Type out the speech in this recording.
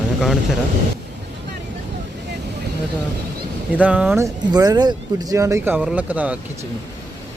ഞാൻ കാണിച്ചു തരാം. ഇതാണ് ഇവിടെ പിടിച്ചാണ്ട് ഈ കവറിലൊക്കെ ഇതാക്കി വെച്ചിരിക്കുന്നത്.